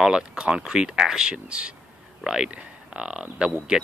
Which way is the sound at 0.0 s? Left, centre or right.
Centre.